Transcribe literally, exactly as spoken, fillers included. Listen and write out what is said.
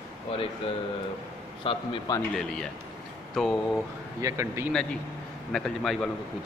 और एक साथ में पानी ले लिया है। तो यह कंटीन है जी, नकल जमाई वालों को।